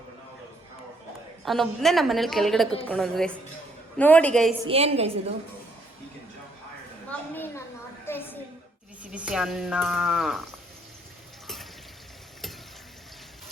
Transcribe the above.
ಅವನೊಬ್ಬನೇ ನಮ್ಮ ಮನೇಲಿ ಕೆಳಗಡೆ ಕುತ್ಕೊಳೋದು ಗೈಸ್. ನೋಡಿ ಗೈಸ್, ಏನು ಗೈಸ್ ಇದು? ಮಮ್ಮಿ, ನನ್ನ ಹೊಟ್ಟೆ. ಬಿಸಿ ಬಿಸಿ ಅನ್ನ.